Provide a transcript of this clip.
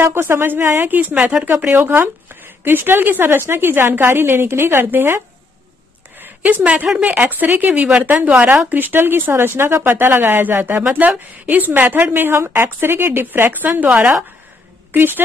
आपको समझ में आया कि इस मेथड का प्रयोग हम क्रिस्टल की संरचना की जानकारी लेने के लिए करते हैं। इस मेथड में एक्सरे के विवर्तन द्वारा क्रिस्टल की संरचना का पता लगाया जाता है। मतलब इस मेथड में हम एक्सरे के डिफ्रैक्शन द्वारा क्रिस्टल